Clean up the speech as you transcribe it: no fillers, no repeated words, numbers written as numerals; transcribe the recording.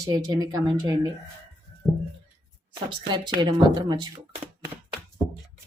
Share చేయండి, comment చేయండి. Subscribe చేయడం మాత్రం మర్చిపోకండి.